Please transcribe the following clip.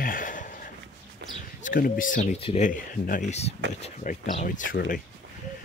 It's gonna be sunny today, nice, but right now it's really